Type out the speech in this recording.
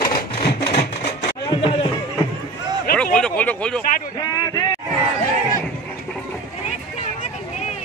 खोल दो, खोल दो, खोल दो।